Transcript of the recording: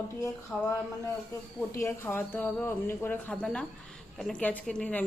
পটিয়ে খাওয়া মানে ওকে পটিয়ে খাওয়াতে হবে, অমনি করে খাবে না, কেন ক্যাচকে নিরামিষ।